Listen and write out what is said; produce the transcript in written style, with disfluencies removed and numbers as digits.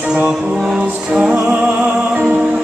Troubles come.